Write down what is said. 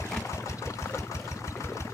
(no speech)